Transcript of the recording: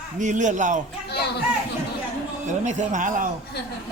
นี่เลือดเรา แต่มันไม่เคยมาหาเรา